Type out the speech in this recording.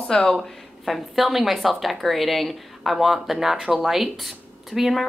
Also, if I'm filming myself decorating, I want the natural light to be in my